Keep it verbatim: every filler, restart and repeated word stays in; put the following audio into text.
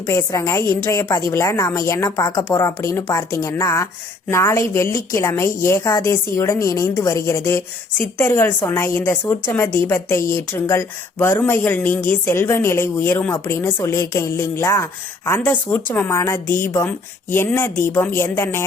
பேசுகிறேங்க. இன்றைய பதிவில் நாம் என்ன பார்க்க போகிறோம் அப்படின்னு பார்த்தீங்கன்னா, நாளை வெள்ளிக்கிழமை ஏகாதசியுடன் இணைந்து வருகிறது. சித்தர்கள் சொன்ன இந்த சூட்சம தீபத்தை ஏற்றுங்கள், வறுமைகள் நீங்கி செல்வ நிலை உயரும் அப்படின்னு சொல்லியிருக்கேன் இல்லைங்களா? அந்த சூட்சமமான தீபம் என்ன தீபம், எந்த நேரம்?